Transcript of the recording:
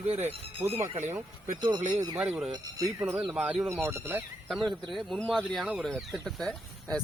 பல்வேறு பொதுமக்களையும் பெற்றோர்களையும் இது மாதிரி ஒரு விழிப்புணர்வு இந்த அரியலூர் மாவட்டத்தில் தமிழகத்திலே முன்மாதிரியான ஒரு திட்டத்தை.